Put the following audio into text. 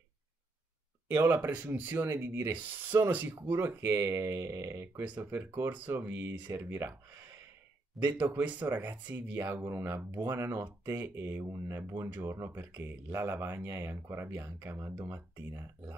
E ho la presunzione di dire sono sicuro che questo percorso vi servirà. Detto questo, ragazzi, vi auguro una buona notte e un buon giorno, perché la lavagna è ancora bianca, ma domattina la